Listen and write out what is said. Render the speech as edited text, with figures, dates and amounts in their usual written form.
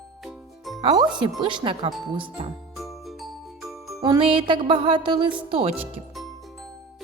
А ось і пишна капуста. У неї так багато листочків.